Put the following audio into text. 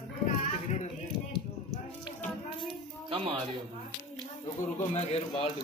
कम आ रही हो। रुको रुको, मैं घेर बाल।